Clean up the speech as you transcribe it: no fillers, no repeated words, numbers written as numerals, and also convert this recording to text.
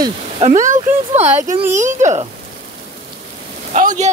American flag and the eagle. Oh yeah.